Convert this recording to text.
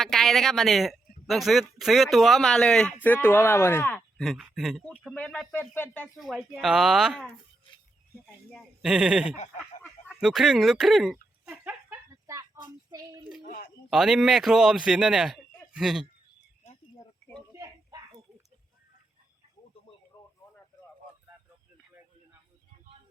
ไกลนะครับมานี่ต้องซื้อตั๋วมาเลย ซื้อตั๋วมาบ่นี่ พูดเขมรไม่เป็นเป็นแต่สวยจ้า อ๋อ ลูกครึ่งลูกครึ่ง จากออมสิน อ๋อนี่แม่ครัวออมสินนะเนี่ย